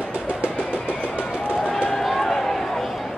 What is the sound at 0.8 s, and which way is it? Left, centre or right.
Music, left.